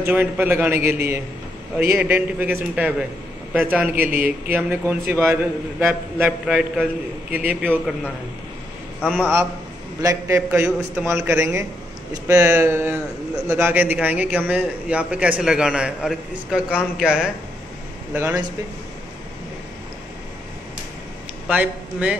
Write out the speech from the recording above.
Joint पर लगाने के लिए। और ये आइडेंटिफिकेशन टैब है पहचान के लिए कि हमने कौन सी wire left right के लिए उपयोग करना है। हम आप ब्लैक टेप का इस्तेमाल करेंगे, इस पर लगा के दिखाएंगे कि हमें यहाँ पे कैसे लगाना है और इसका काम क्या है लगाना। इस पर पाइप में।